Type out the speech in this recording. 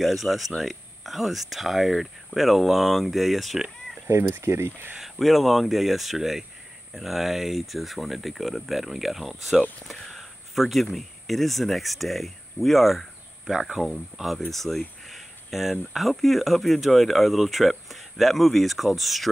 Guys, last night I was tired. We had a long day yesterday. Hey, Miss Kitty. We had a long day yesterday, and I just wanted to go to bed when we got home. So, forgive me. It is the next day. We are back home, obviously, and I hope you enjoyed our little trip. That movie is called Stray.